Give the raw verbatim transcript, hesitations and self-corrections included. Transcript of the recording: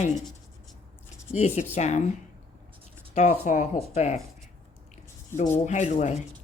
ยี่สิบสามตคหกแปด ดูให้รวย